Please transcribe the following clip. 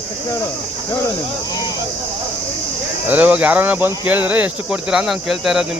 ಕೇಳು, ಕೇಳು ನೀನು. ಆದರೆ ಇವಾಗ ಯಾರನ್ನ ಬಂದು ಕೇಳಿದ್ರೆ ಎಷ್ಟು ಕೊಡ್ತೀರಾ ಅಂತ ನಾನು ಕೇಳ್ತಾ ಇರೋದು. ನಿಮ್ಗೆ.